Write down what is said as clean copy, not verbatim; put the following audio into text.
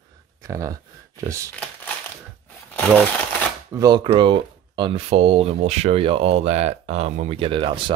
Kind of just Velcro unfold, and we'll show you all that when we get it outside.